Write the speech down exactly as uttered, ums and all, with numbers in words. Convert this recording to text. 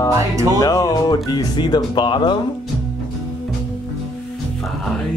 I told you. No, do you see the bottom? Five.